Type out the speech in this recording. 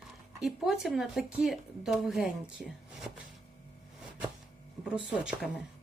І потім на такі довгенькі брусочками.